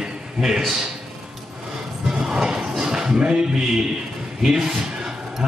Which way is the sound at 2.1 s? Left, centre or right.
Centre.